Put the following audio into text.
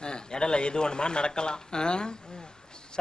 இடையில எது வேணுமா நடக்கலாம்.